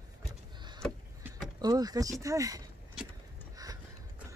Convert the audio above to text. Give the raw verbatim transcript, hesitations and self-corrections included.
Ừ, cái chị thay.